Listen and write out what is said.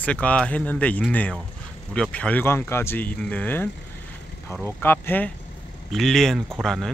있을까 했는데 있네요. 무려 별관까지 있는 바로 카페 밀리엔코라는